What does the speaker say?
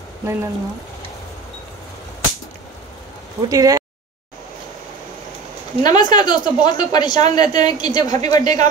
नहीं नहीं नहीं फूटी रहे। नमस्कार दोस्तों, बहुत लोग परेशान रहते हैं कि जब हैप्पी बर्थडे का।